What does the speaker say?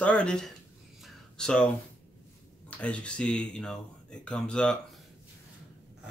Started. So as you can see, you know, it comes up.